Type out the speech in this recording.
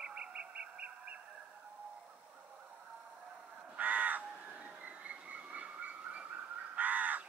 (no speech)